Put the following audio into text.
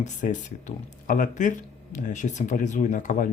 Всесвіту. Алатир, що символізує наковальню.